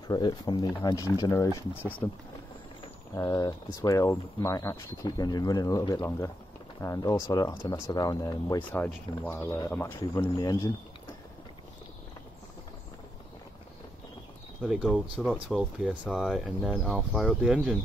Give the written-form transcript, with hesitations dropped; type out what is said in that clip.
Separate it from the hydrogen generation system. This way it might actually keep the engine running a little bit longer, and also I don't have to mess around there and waste hydrogen while I'm actually running the engine. Let it go to about 12 psi and then I'll fire up the engine.